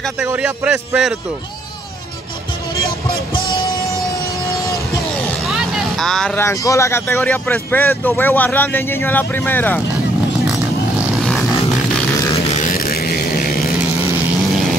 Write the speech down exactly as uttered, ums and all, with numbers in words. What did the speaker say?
Categoría pre-experto. Arrancó la categoría pre-experto. Veo a Randy Niño en la primera.